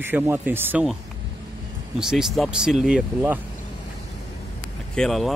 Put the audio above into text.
Chamou a atenção, ó. Não sei se dá para se ler por lá. Aquela lá.